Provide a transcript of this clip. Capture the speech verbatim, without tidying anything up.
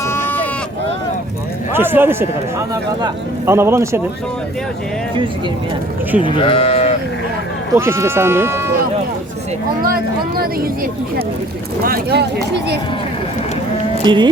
Keçilər neçədir qardaş? Ana bala. Ana bala neçədir? iki yüz iyirmiyə. iki yüz iyirmi. O keçi də sənindir? Onlar, onlar da yüz yetmişə. Yox, iki yüz yetmişə. Biri.